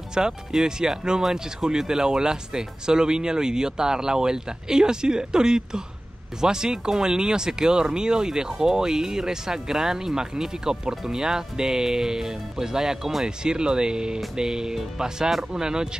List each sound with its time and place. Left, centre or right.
0.1 s speech: centre